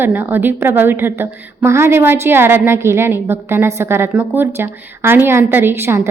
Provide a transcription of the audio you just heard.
करणं अधिक प्रभावी ठरतं. महादेवाची आराधना केल्याने भक्तांना सकारात्मक ऊर्जा आणि आंतरिक शांतता.